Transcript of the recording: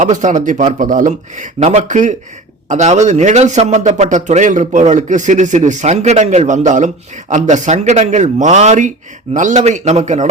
லாபஸ்தானத்தை பார்ப்பதாலும் நமக்கு அதாவது நிழல் சம்பந்தப்பட்ட துறையில் இருப்பவர்களுக்கு சிறு சிறு சங்கடங்கள் வந்தாலும் அந்த சங்கடங்கள் மாறி நல்லவை நமக்கு.